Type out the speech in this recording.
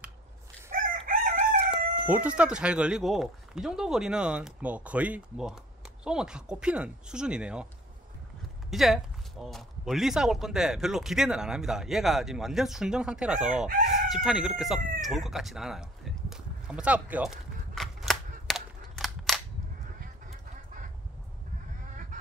볼트 스탑도 잘 걸리고 이 정도 거리는 뭐 거의 뭐 쏘면 다 꼽히는 수준이네요. 이제 멀리 쏴볼 건데 별로 기대는 안 합니다. 얘가 지금 완전 순정 상태라서 집탄이 그렇게 썩 좋을 것 같지는 않아요. 네. 한번 쏴볼게요.